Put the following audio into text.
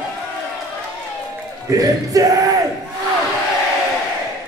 Ente.